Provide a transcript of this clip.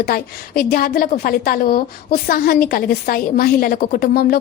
విద్యార్థులకు ఫలితాలు ఉత్సాహాన్ని కలిగిస్తాయి. మహిళలకు కుటుంబంలో